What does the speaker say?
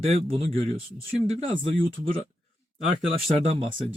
Bunu görüyorsunuz. Şimdi biraz da YouTuber arkadaşlardan bahsedeceğim.